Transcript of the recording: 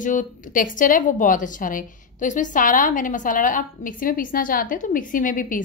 जो टेक्सचर है वो बहुत अच्छा रहे। तो इसमें सारा मैंने मसाला डाला। आप मिक्सी में पीसना चाहते हैं तो मिक्सी में भी पीस।